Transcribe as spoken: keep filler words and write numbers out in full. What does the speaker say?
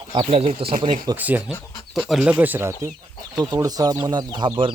आपल्याजवळ तसा पण एक पक्षी आहे, तो अलगच राहते. तो थोडासा मनात घाबर.